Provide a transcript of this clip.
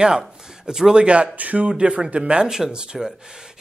Out. It's really got two different dimensions to it.